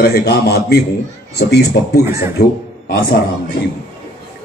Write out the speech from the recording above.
एक आम आदमी हूं, सतीश पप्पू ही समझो, आसाराम नहीं हूं।